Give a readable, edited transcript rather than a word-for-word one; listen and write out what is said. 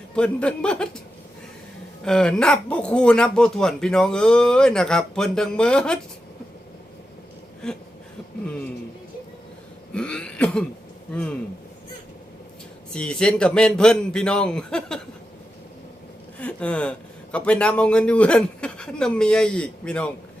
เพิ่นทั้งเบิด เออนับบ่คู่นับบ่ถ้วนพี่น้องเอ้ยนะครับ เพิ่นทั้งเบิด 4 เซนกับแม่นเพิ่นพี่น้อง เออเขาไปนำเอาเงินอยู่เพิ่น น้ำเมียอีกพี่น้อง